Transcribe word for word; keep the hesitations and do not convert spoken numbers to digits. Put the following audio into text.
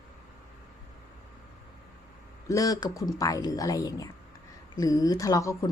เลิกกับคุณไปหรืออะไรอย่างเงี้ย หรือทะเลาะกับคุณ